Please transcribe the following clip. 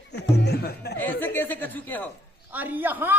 ऐसे कैसे कछु के हो? अरे यहाँ।